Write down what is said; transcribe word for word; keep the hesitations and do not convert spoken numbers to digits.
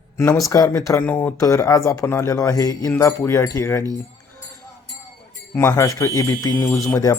नमस्कार मित्रांनो, तर आज आपण आलेलो आहे इंदापूर या ठिकाणी महाराष्ट्र A B P न्यूजमध्ये.